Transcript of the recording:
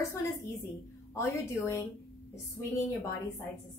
First one is easy. All you're doing is swinging your body side to side.